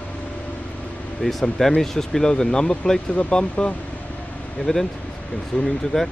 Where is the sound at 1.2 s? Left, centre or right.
Centre.